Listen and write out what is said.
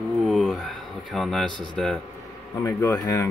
Ooh, look how nice is that. Let me go ahead and